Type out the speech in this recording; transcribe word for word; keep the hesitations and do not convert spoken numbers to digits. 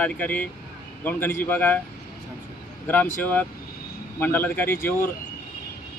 अधिकारी, गौण खनिज विभाग, ग्रामसेवक, मंडलाधिकारी जेऊर.